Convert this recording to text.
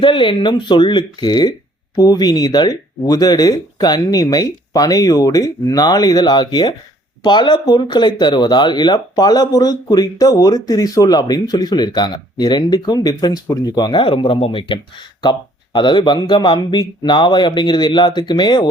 இதழ் என்னும் சொல்லுக்கு பூவின் இதழ், உதடு, கண்ணிமை, பனையோடு, நாளிதழ் ஆகிய பல பொருட்களை தருவதால் இல்ல பல பொருள் குறித்த ஒரு திரிசொல் அப்படின்னு சொல்லியிருக்காங்க. ரெண்டுக்கும் டிஃபரன்ஸ் புரிஞ்சுக்கோங்க, ரொம்ப ரொம்ப முக்கியம். அதாவது வங்கம், அம்பி, நாவாய் அப்படிங்கிறது எல்லாத்துக்குமே